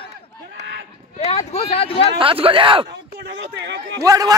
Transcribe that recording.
हात गो देव. वड वड.